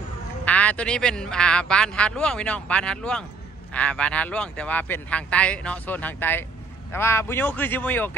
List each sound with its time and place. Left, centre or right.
0.5 s speech: centre